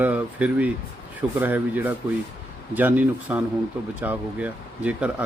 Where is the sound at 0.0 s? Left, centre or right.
Centre.